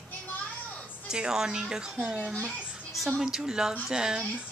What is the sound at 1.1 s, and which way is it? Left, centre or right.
Speech, centre.